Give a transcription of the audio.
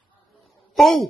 Oh.